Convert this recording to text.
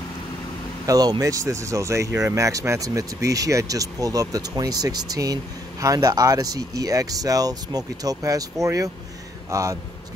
Hello Mitch, this is Jose here at Max Matson Mitsubishi. I just pulled up the 2016 Honda Odyssey EXL Smoky Topaz for you.